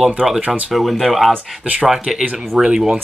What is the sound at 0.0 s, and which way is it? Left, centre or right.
Speech, centre.